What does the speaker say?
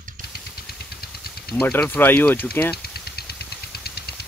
मटर फ्राई हो चुके हैं।